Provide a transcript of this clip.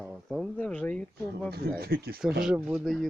То буде вже Ютуба, блядь. То вже буде.